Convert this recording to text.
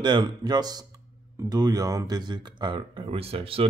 Then just do your own basic research. So